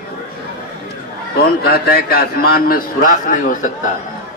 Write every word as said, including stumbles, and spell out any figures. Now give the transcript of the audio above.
कौन कहता है कि आसमान में सुराख नहीं हो सकता?